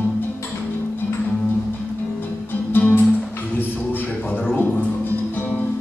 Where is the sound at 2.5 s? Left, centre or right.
Left.